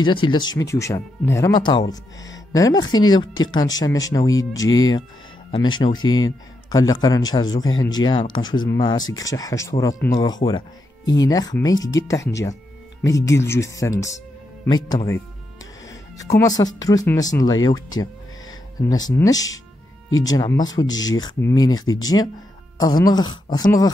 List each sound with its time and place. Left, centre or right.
0.0 s speech: centre